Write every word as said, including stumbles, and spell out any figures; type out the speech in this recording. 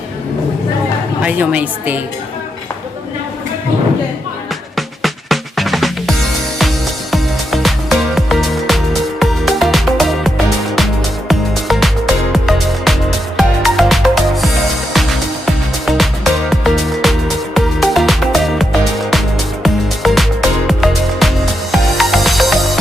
Ay, yung may steak.